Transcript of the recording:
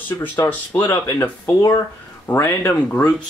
Superstars split up into 4 random groups.